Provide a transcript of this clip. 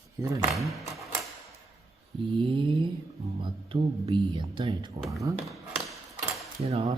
ಇದರಲ್ಲಿ ಎ ಮತ್ತು ಬಿ ಅಂತ ಇಟ್ಕೊಳ್ಳೋಣ. There are.